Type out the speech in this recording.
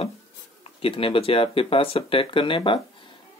कितने बचे आपके पास सब्ट्रैक्ट करने बाद?